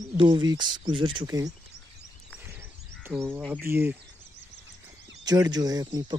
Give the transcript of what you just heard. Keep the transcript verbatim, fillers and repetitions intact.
दो वीक्स गुजर चुके हैं, तो अब ये जड़ जो है अपनी पकड़।